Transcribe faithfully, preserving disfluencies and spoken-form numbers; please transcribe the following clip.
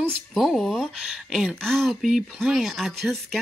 four, and I'll be playing. I just got.